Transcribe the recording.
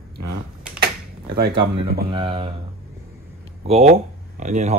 Đó. Cái tay cầm này là bằng gỗ. Nhìn họ.